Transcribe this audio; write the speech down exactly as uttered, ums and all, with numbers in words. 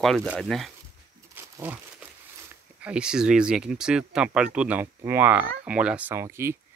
Qualidade, né? Ó. Aí esses veios aqui não precisa tampar de tudo não. Com a, a molhação aqui.